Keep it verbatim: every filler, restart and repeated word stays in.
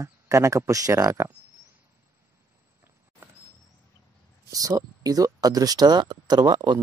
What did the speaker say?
ಕನಕ ಪುಷ್ಯರಾಗ. So ಇದು ಅದೃಷ್ಟದ ತರುವ ಒಂದು.